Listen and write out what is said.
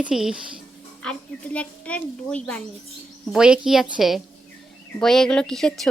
আর পুতুল একটা বই বানিয়েছি। বইয়ে কি আছে? বইয়ে এগুলো কিসের ছবি?